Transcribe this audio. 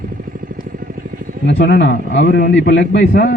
நான் சொன்னேன்னா அவர் வந்து இப்போ லெக் பைஸா?